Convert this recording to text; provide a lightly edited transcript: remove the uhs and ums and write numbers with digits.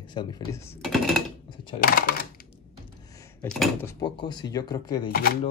Sean muy felices. Vamos a echar esto. Echar otros pocos y yo creo que de hielo.